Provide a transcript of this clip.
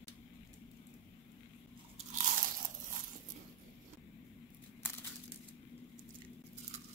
(no speech)